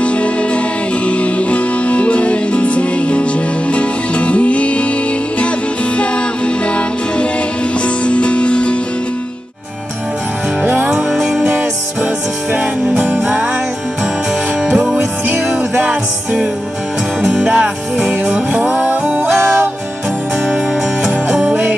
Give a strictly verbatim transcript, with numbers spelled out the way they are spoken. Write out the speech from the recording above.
And you were in danger, and we never found our place. Loneliness was a friend of mine, but with you that's through, and I feel oh, oh, away.